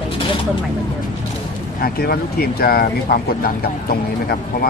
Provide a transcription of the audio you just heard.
เริ่มต้นใหม่เหมือนเดิม คิดว่าลูกทีมจะมีความกดดันกับตรงนี้ไหมครับเพราะว่า